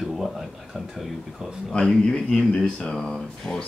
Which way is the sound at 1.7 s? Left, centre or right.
Centre.